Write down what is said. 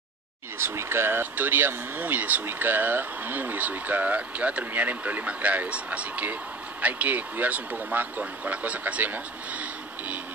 Desubicada, historia muy desubicada, muy desubicada, que va a terminar en problemas graves, así que hay que cuidarse un poco más con las cosas que hacemos. Y